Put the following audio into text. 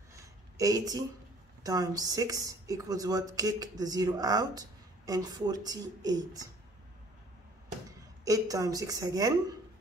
80 times 6 equals what? Kick the 0 out and 48. 8 times 6 again.